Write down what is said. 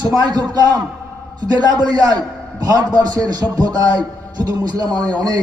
সময় খুব কম, শুধু এটা বলে যায়, ভারতবর্ষের সভ্যতায় শুধু মুসলমানের অনেক।